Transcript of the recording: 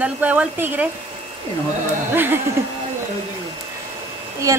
El huevo al tigre. Y nosotros. Y el